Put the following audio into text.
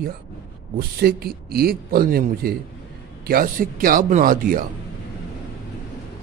गुस्से की एक पल ने मुझे क्या से क्या बना दिया।